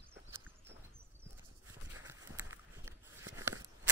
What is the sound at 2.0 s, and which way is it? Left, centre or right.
Walk, centre.